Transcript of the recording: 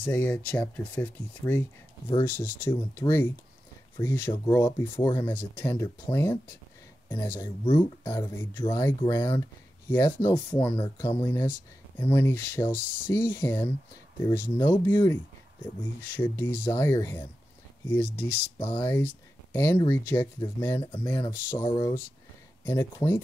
Isaiah chapter 53, verses 2 and 3. For he shall grow up before him as a tender plant, and as a root out of a dry ground. He hath no form nor comeliness, and when he shall see him, there is no beauty that we should desire him. He is despised and rejected of men, a man of sorrows, and acquainted